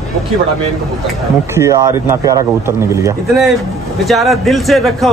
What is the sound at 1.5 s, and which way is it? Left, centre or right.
Speech, centre.